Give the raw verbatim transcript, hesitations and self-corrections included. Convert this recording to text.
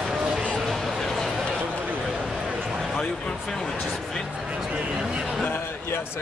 Are you confident with discipline? Uh, yes.